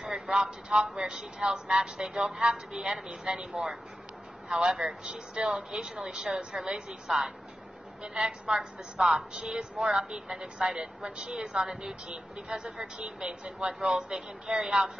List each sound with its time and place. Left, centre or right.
0.3 s a woman's voice: right
7.1 s a woman's voice: centre
10.2 s a woman's voice: centre; by 11.6 s right
11.6 s speech: centre